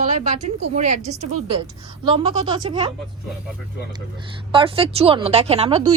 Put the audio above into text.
গলায় বাটন, কোমরে adjustable belt. লম্বা কত আছে ভাইয়া? পারফেক্ট 54। দেখেন আমরা দুই।